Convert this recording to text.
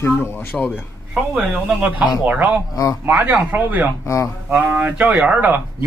品种啊，烧饼。烧饼有那个糖火烧，麻酱烧饼，椒盐的。